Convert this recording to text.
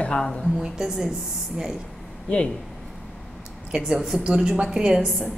Errada. Muitas vezes. E aí? E aí? Quer dizer, o futuro de uma criança.